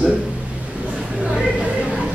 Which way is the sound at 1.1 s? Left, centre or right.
Right.